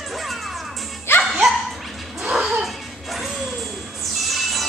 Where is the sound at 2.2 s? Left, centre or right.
Centre.